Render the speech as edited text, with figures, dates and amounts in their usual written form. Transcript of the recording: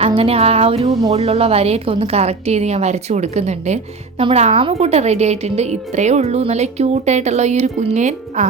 അങ്ങനെ ആ ഒരു മുകളിലുള്ള വരയൊക്കെ ഒന്ന് കറക്റ്റ് ചെയ്ത് ഞാൻ വരച്ചു കൊടുക്കുന്നുണ്ട്. നമ്മുടെ ആമക്കൂട്ടം റെഡി ആയിട്ടുണ്ട്. ഇത്രയേ ഉള്ളൂ. നല്ല ക്യൂട്ടായിട്ടുള്ള ഈ ഒരു കുഞ്ഞൻ.